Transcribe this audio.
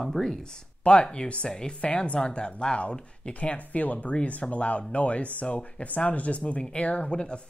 Breeze. But, you say, fans aren't that loud. You can't feel a breeze from a loud noise, so if sound is just moving air, wouldn't a